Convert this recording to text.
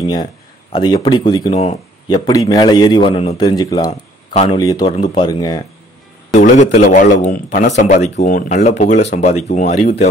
அதை எப்படி குதிக்கணும், எப்படி மேலே ஏறி வரணும்னு தெரிஞ்சுக்கலாம். காணொலியை தொடர்ந்து பாருங்கள். இந்த உலகத்தில் வாழவும் பணம் சம்பாதிக்கவும் நல்ல புகழை சம்பாதிக்கவும் அறிவு தேவை.